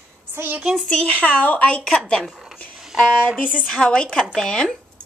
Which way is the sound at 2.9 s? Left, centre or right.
Centre.